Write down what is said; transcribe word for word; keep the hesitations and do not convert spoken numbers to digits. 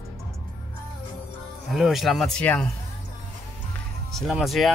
Halo, selamat siang. Selamat siang.